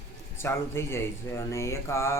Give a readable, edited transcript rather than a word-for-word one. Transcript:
ચાલુ થઈ જાય છે. અને એક આ.